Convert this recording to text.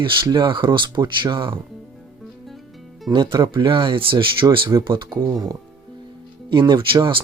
Шлях розпочав. Не трапляється щось випадково і невчасно.